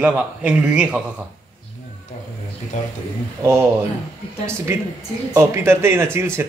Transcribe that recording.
Lamah eng lui nge kha kha kha? Peter te in. Aw, Peter te in a chil chhe.